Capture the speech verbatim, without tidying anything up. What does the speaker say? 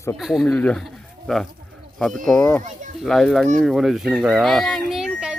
Four million. 자, 받고 라일락님이 보내주시는 거야. 라일락님.